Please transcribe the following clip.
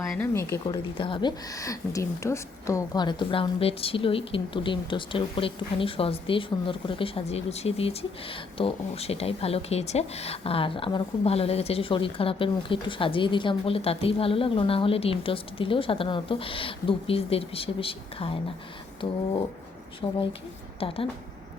হয় না, মেয়েকে করে দিতে হবে ডিম টোস্ট। তো ঘরে তো ব্রাউন ব্রেড ছিলই, কিন্তু ডিম টোস্টের উপরে একটুখানি সস দিয়ে সুন্দর করে ওকে সাজিয়ে গুছিয়ে দিয়েছি, তো ও সেটাই ভালো খেয়েছে। আর আমারও খুব ভালো লেগেছে যে শরীর খারাপের মুখে একটু সাজিয়ে দিলাম বলে তাতেই ভালো লাগলো, না হলে ডিম টোস্ট দিলেও সাধারণত 2 পিস 1.5 পিসের বেশি খায় না। তো সবাইকে টাটা।